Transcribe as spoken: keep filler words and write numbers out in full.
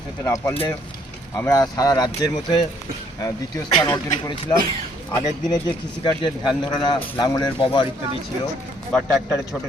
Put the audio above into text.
হতে না পারলে আমরা সারা রাজ্যের মধ্যে আহ, দ্বিতীয় স্থান অর্জন করেছিলাম। আগের দিনে যে কৃষিকার্যের ধ্যান ধারণা, লাঙলের ব্যবহার ইত্যাদি ছিল বা ট্র্যাক্টরের ছোটো।